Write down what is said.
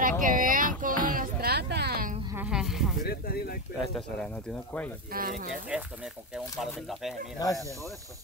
Para que vean cómo nos tratan. Esta será, no tiene cuello. Mire, que es esto, mire, con qué un palo de café, mira. Gracias.